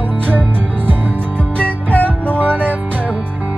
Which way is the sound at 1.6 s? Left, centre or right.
Left.